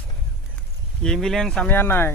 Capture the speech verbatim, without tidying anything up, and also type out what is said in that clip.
ఏమీ లేని సమయాన్న.